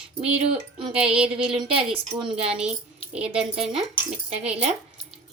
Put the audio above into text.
మీరు ఇంకా ఏది వీలుంటే అది స్పూన్ కానీ ఏదంతైనా మెత్తగా ఇలా.